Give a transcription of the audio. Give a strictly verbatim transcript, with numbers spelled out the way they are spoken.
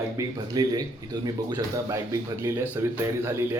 Bag big भरलेली आहे. इथं तुम्ही बघू शकता, बॅग बिग भरलेली आहे, सगळी तयारी झालेली आहे.